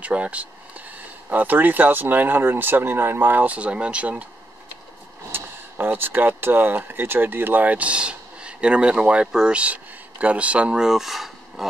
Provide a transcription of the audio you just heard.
Tracks. 30,979 miles, as I mentioned. It's got HID lights, intermittent wipers, got a sunroof.